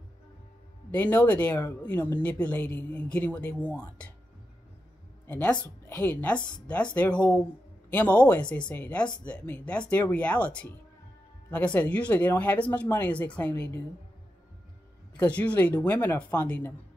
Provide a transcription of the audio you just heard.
They know that they are, you know, manipulating and getting what they want. And that's, hey, and that's their whole MO, as they say. That's their reality. Like I said, usually they don't have as much money as they claim they do, because usually the women are funding them.